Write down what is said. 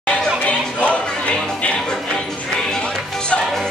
Evergreen, evergreen tree.